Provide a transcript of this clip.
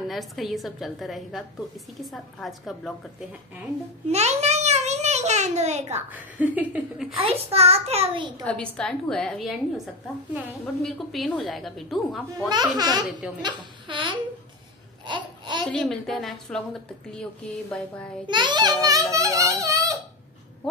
Nurse का ये सब चलता रहेगा। तो इसी के साथ आज का ब्लॉग करते हैं एंड। नहीं नहीं, अभी नहीं एंड होएगा, अभी स्टार्ट है, अभी तो अभी स्टार्ट हुआ है, अभी एंड नहीं हो सकता। नहीं, बट मेरे को पेन हो जाएगा बेटू, आप बहुत पेन कर देते हो मेरे को। चलिए मिलते हैं नेक्स्ट व्लॉग में, तब तक के लिए okay bye bye, नहीं। love you all.